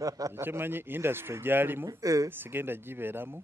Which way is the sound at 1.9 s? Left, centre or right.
Right.